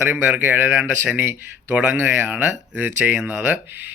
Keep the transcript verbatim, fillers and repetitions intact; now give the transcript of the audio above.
അത്രയും പേർക്ക് ഏഴരണ്ട ശനി തുടങ്ങുകയാണ് ചെയ്യുന്നത്.